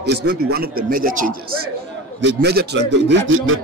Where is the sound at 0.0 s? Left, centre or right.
Right.